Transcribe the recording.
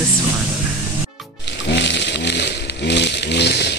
This one.